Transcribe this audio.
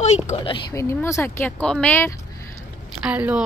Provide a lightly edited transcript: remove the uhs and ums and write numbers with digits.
Ay, caray, venimos aquí a comer a los.